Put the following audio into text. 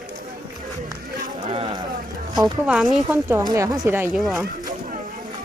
เขาคือว่ามีคนจองแล้วเฮาสิได้อยู่บ่?